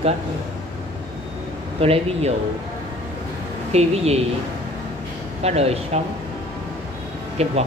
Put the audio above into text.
Kết. Tôi lấy ví dụ, khi quý vị có đời sống cái vật.